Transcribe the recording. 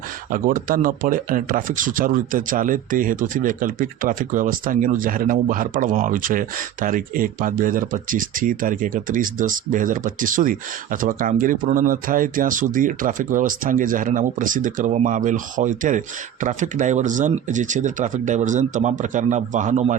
અગવડતા ન પડે અને ટ્રાફિક સુચારુ રીતે ચાલે તે હેતુથી વૈકલ્પિક ટ્રાફિક વ્યવસ્થા અંગેનું જાહેરનામું બહાર પાડવામાં આવ્યું છે. તારીખ 1/5/2025થી તારીખ 31/10/2025 સુધી અથવા કામગીરી પૂર્ણ ન થાય ત્યાં સુધી ટ્રાફિક વ્યવસ્થા અંગે જાહેરનામું પ્રસિદ્ધ કરવામાં આવેલ હોય ત્યારે ટ્રાફિક ડાયવર્ઝન જે છે તે ટ્રાફિક ડાયવર્ઝન તમામ પ્રકારના વાહનો માટે.